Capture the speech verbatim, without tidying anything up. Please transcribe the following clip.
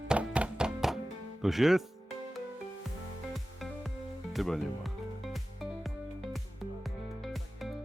Ktoś jest? Chyba nie ma.